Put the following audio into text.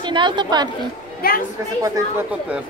Și în altă parte. Crezi că se poate intra tot.